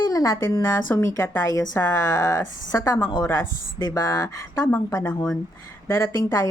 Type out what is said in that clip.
Lang natin na sumikat tayo sa tamang oras, 'di ba? Tamang panahon. Darating tayo.